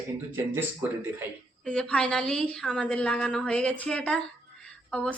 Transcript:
কিন্তু চেঞ্জেস করে দেখাই। এই যে ফাইনালি আমাদের লাগানো হয়ে গেছে এটা। অবশ্য।